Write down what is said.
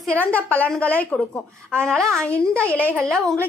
சிறந்த பலன்களை கொடுக்கும். அதனால் இந்த இலைகளில் உங்களுக்கு